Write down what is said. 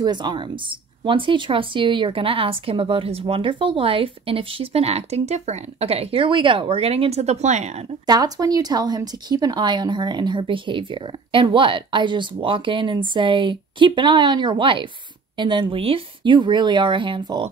His arms. Once he trusts you, you're gonna ask him about his wonderful wife and if she's been acting different. Okay, here we go. We're getting into the plan. That's when you tell him to keep an eye on her and her behavior. And what? I just walk in and say, keep an eye on your wife, and then leave? You really are a handful.